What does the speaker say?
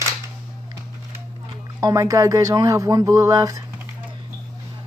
Oh my god, guys, I only have one bullet left.